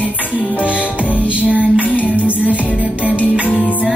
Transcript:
Lose the feel that there be reason.